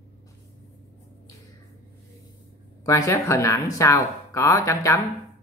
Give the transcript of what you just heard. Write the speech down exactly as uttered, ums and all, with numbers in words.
Quan sát hình ảnh sau có chấm chấm.